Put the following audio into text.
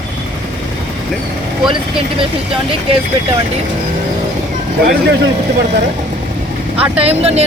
పోలీసుకి intimation ఇచ్చామండి, case పెట్టామండి. గుర్తుపడతారా? ఆ టైంలో నేను.